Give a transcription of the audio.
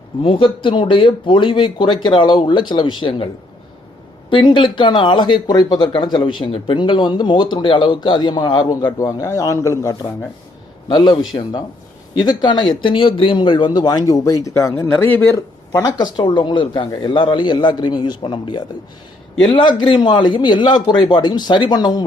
முகத்தினுடைய பொலிவை குறைக்கிற அளவு உள்ள சில விஷயங்கள், பெண்களுக்கான அழகை குறைப்பதற்கான சில விஷயங்கள். பெண்கள் வந்து முகத்தினுடைய அளவுக்கு அதிகமாக ஆர்வம் காட்டுவாங்க, ஆண்களும் காட்டுறாங்க. நல்ல விஷயம்தான். இதுக்கான எத்தனையோ கிரீம்கள் வந்து வாங்கி உபயோகிக்கிறாங்க. நிறைய பேர் பண கஷ்டம் உள்ளவங்களும் இருக்காங்க. எல்லாராலையும் எல்லா கிரீமும் யூஸ் பண்ண முடியாது. எல்லா கிரீமாலையும் எல்லா குறைபாடையும் சரி பண்ணவும்.